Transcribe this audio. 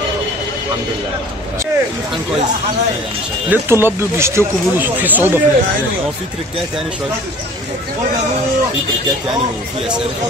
الحمد لله. الامتحان كويس الحمد لله، يعني شغال. ليه الطلاب بيشتكوا بيقولوا في صعوبة في الامتحانات؟ هو في تريكات يعني شوية، في تريكات يعني، وفي أسئلة.